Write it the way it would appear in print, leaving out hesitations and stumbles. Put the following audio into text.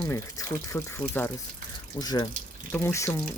Них тьфу-тьфу-тьфу зараз уже. Тому що.